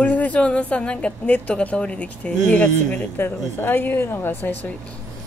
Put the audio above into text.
ルフ場のさ、なんかネットが倒れてきて家が潰れたとかさ、ああいうのが最初。